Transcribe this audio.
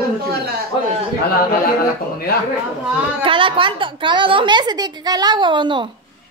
A la comunidad. ¿Cada cuánto? ¿Cada 2 meses tiene que caer el agua o no?